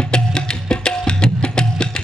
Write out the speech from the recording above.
(no speech)